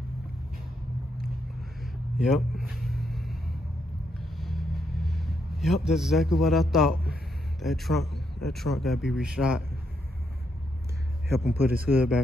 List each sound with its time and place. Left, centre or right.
1.8 s a sound: centre
4.2 s vehicle: centre
7.6 s a man's voice: centre
11.4 s speech: right
11.9 s a man's voice: centre